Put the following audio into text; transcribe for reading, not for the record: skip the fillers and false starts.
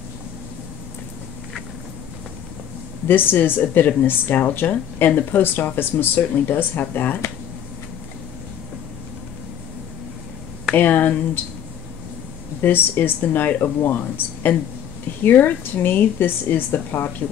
This is a bit of nostalgia, and the post office most certainly does have that. And this is the Knight of Wands. And here, to me, this is the